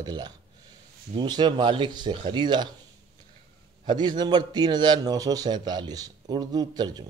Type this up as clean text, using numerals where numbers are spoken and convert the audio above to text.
बदला, दूसरे मालिक से ख़रीदा। हदीस नंबर 3947, उर्दू तर्जुमा।